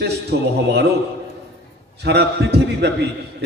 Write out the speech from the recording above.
শ্রেষ্ঠ মহামানব, সারা পৃথিবীব্যাপী।